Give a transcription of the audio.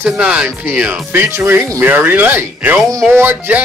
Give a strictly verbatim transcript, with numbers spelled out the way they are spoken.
To nine P M, featuring Mary Lane, Elmore Jazz.